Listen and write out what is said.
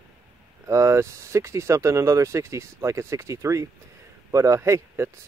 60 something, another 60, like a 63. But hey, that's